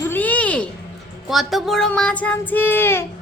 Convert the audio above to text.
কত বড় মাছ আনছে।